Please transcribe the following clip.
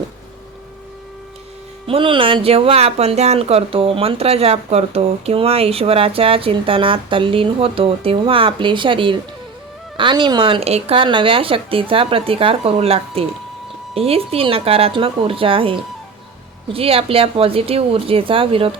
म्हणूनच जेव्हा आपण ध्यान करतो, मंत्र जाप करतो किंवा ईश्वराच्या चिंतनात तल्लीन होतो, तेव्हा आपले शरीर आणि मन एका नव्या शक्तीचा प्रतिकार करू लागते. हीच ती नकारात्मक ऊर्जा आहे जी आपल्या पॉझिटिव्ह ऊर्जेचा विरोध.